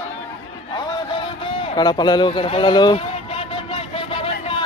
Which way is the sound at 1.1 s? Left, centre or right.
Centre.